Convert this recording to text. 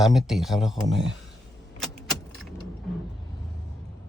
3 มิติครับทุกคนนะ